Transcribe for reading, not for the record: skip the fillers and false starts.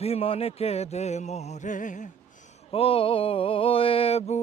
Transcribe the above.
অভিমানে কেঁদে মরে। ও এ।